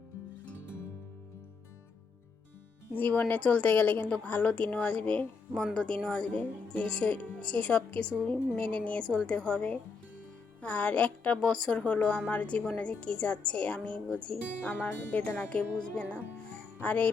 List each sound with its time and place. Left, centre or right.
2.9 s a woman's voice: left
14.7 s a woman's voice: left